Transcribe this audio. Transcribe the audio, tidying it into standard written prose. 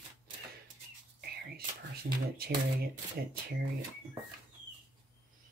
Aries person, that Chariot, that Chariot.